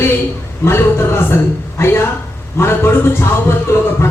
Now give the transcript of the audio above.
మళ్ళీ ఉత్తరం రాస్తుంది, అయ్యా మన కొడుకు చావు బతుకులో ఒక.